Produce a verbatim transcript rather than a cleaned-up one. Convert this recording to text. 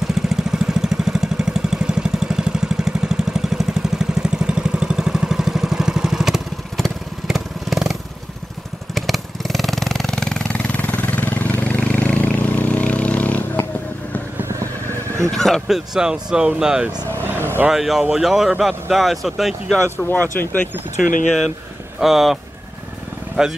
It sounds so nice. All right, y'all. Well, y'all are about to die, so thank you guys for watching. Thank you for tuning in. Uh, as you